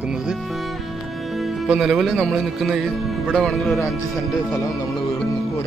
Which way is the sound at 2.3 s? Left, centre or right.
Centre.